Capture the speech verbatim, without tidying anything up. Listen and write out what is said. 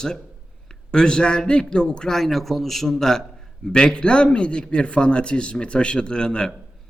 Özellikle Ukrayna konusunda beklenmedik bir fanatizmi taşıdığını.